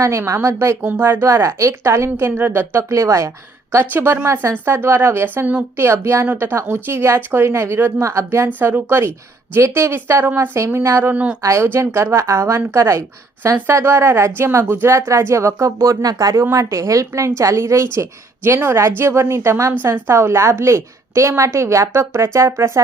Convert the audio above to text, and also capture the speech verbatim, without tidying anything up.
અને મામદભાઈ કુંભાર દ્વારા એક તાલીમ કેન્દ્ર દત્તક લેવાયા. કચ્છભરમાં સંસ્થા દ્વારા વ્યસન મુક્તિ અભિયાનો તથા ઊંચી વ્યાજખોરીના વિરોધમાં અભિયાન શરૂ કરી જે તે વિસ્તારોમાં સેમિનારોનું આયોજન કરવા આહવાન કરાયું. સંસ્થા દ્વારા રાજ્યમાં ગુજરાત રાજ્ય વકફ બોર્ડના કાર્યો માટે હેલ્પલાઇન ચાલી રહી છે, જેનો રાજ્યભરની તમામ સંસ્થાઓ લાભ લે તે માટે વ્યાપક પ્રચાર પ્રસાર.